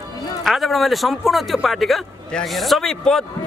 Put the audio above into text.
आजबाट मैले सम्पूर्ण त्यो पार्टीका सबै पद।